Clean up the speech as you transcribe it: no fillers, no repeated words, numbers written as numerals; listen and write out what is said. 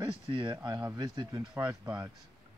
First year, I harvested 25 bags.